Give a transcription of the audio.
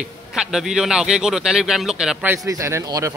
Cut the video now, okay? Go to Telegram, look at the price list and then order from.